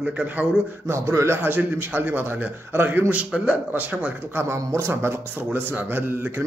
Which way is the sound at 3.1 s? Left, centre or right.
Centre.